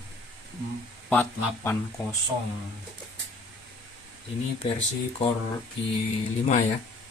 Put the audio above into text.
480. Ini versi Core i5 ya.